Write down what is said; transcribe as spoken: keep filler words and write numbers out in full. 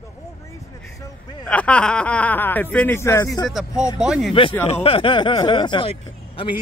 The whole reason it's so big Phoenix says he's at the Paul Bunyan show. So it's like, I mean,